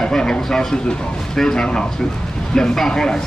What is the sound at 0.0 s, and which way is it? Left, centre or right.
Speech, centre.